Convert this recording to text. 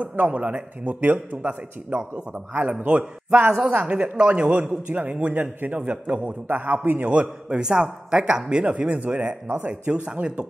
Phút đo một lần ấy thì một tiếng chúng ta sẽ chỉ đo cỡ khoảng tầm 2 lần mà thôi. Và rõ ràng cái việc đo nhiều hơn cũng chính là cái nguyên nhân khiến cho việc đồng hồ chúng ta hao pin nhiều hơn. Bởi vì sao? Cái cảm biến ở phía bên dưới này nó sẽ chiếu sáng liên tục.